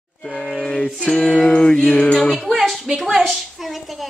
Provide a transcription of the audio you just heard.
Birthday to you. Now make a wish. Make a wish.